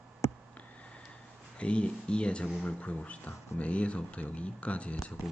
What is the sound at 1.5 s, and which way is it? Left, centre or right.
Speech, left.